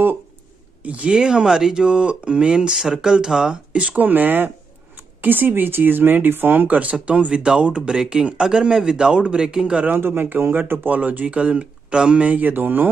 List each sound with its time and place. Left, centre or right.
0.8 s speech: right
1.1 s speech: centre
2.7 s speech: centre; by 4.0 s right
4.0 s speech: right
9.9 s a man's voice: right